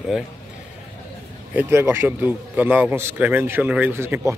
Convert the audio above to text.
Né? Quem estiver gostando do canal, vão se inscrevendo, deixando aí vocês que é importante.